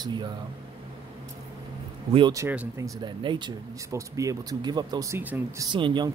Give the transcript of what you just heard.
wheelchairs and things of that nature. You're supposed to be able to give up those seats, and just seeing young